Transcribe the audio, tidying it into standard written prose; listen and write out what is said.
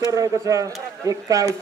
रहेको छ 21।